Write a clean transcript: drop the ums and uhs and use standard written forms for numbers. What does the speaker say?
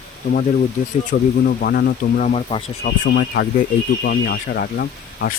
তোমাদের উদ্দেশ্যে ছবিগুলো বানানো, তোমরা আমার পাশে সব সময় থাকবে এইটুকু আমি আশা রাখলাম। আর।